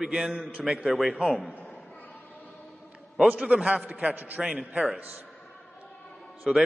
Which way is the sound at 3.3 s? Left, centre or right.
Right.